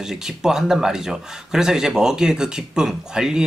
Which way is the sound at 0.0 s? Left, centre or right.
Centre.